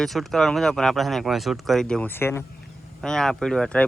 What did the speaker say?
Shoot કરવાની મજા, પણ આપણે છે ને કોઈ શૂટ કરી દેવું છે ને. અહીંયા આ પડ્યું આ.